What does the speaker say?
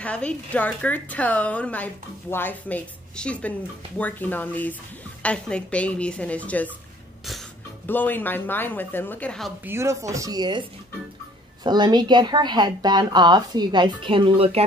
Have a darker tone. My wife makes, she's been working on these ethnic babies and is just blowing my mind with them. Look at how beautiful she is. So let me get her headband off so you guys can look at